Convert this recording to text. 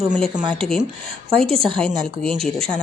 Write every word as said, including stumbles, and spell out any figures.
റൂമിലേക്ക് മാറ്റുകയും വൈദ്യസഹായം നൽകുകയും ചെയ്തു.